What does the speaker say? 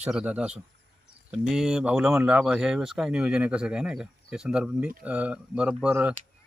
शरददादा असो. तर मी भाऊला म्हणलं, आबा, ह्या वेळेस काय नियोजन आहे, कसं काय नाही का, त्या संदर्भात मी बरोबर.